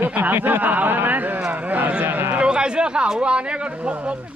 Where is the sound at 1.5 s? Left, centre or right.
Right.